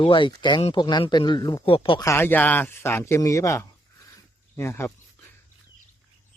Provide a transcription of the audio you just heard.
รู้ว่าไอ้แก๊งพวกนั้นเป็นพวกพ่อค้ายาสารเคมีเปล่า เนี่ยครับ